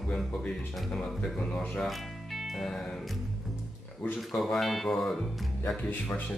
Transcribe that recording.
Mógłbym powiedzieć na temat tego noża. Użytkowałem go jakieś właśnie